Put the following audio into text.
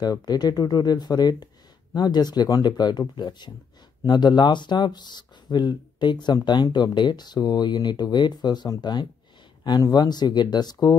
Updated tutorial for it. Now just click on deploy to production. Now the last task will take some time to update, so you need to wait for some time. And once you get the score,